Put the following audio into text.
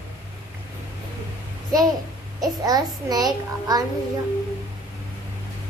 There is a snake on your.